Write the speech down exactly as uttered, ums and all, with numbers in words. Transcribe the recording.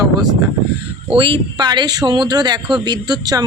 অবস্থা। ওই পারে সমুদ্র দেখো, বিদ্যুৎ চম।